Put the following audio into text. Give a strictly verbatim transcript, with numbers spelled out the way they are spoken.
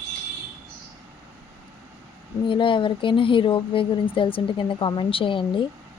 మీలో ఎవరికైనా ఈ రోప్ వే గురించి తెలుసుంటే కింద కామెంట్ చేయండి.